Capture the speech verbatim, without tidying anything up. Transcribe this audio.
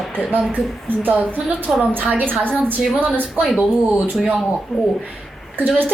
같아. 난 그 진짜 선주처럼 자기 자신한테 질문하는 습관이 너무 중요한 것 같고, 그중에서.